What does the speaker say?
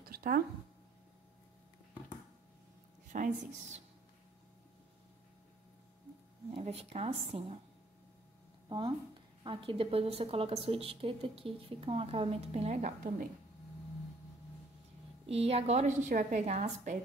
Tá? Faz isso. Aí vai ficar assim, ó. Tá bom? Aqui depois você coloca a sua etiqueta aqui, que fica um acabamento bem legal também. E agora a gente vai pegar as pétalas.